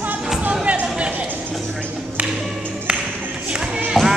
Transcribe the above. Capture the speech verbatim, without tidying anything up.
Slow rhythm with it.